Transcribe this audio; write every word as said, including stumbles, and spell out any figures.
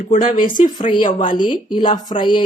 కూడా వేసి ఫ్రై అవ్వాలి. ఇలా ఫ్రై.